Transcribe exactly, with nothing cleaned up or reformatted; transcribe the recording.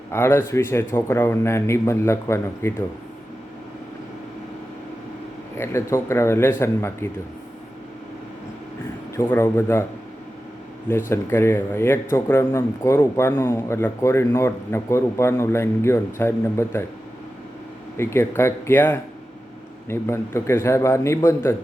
આળસ વિશે છોકરાઓને નિબંધ લખવાનું કીધું. એટલે છોકરાઓએ લેસનમાં કીધું. છોકરાઓ બધા લેસન કરી આવ્યા. એક છોકરો એમને એમ કોરું પાનું, એટલે કોરી નોટ ને કોરું પાનું લઈને ગયો ને સાહેબને બતાવ્યું. એ કે, ક્યાં નિબંધ? તો કે સાહેબ, આ નિબંધ જ.